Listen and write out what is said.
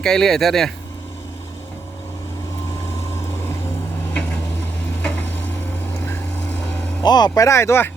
ไกลเรื่อยแท้เนี่ย อ๋อไปได้ตัว